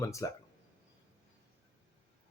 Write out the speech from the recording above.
മനസ്സിലാക്കണം.